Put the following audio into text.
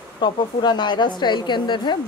Proper पूरा Naira style के अंदर है।